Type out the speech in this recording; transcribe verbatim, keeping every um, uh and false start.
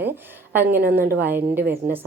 അങ്ങനെ ഒന്നുകൊണ്ട് വഴണ്ട് വരുന്ന.